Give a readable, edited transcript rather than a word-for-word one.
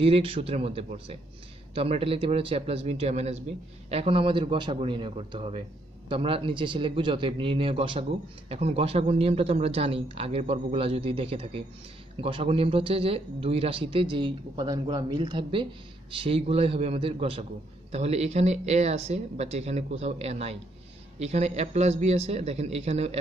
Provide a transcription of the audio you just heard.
Direct সূত্রের মধ্যে পড়ছে। তো আমরা এটা লিখতে পারি হচ্ছে a plus b into a minus b। এখন আমাদের গসাগু নির্ণয় করতে হবে। তো আমরা নিচে এসে লিখবো অতএব নির্ণয় গসাগু। এখন গসাগুর নিয়মটা তো আমরা জানি, আগের পর্বগুলো যদি দেখে থাকি। গসাগুর নিয়মটা হচ্ছে যে দুই রাশিতে যেই উপাদানগুলো মিল থাকবে সেইগুলাই হবে আমাদের গসাগু। তাহলে এখানে এ আছে, বাট এখানে কোথাও এ নাই। এখানে এ প্লাস বি আছে, দেখেন এখানেও।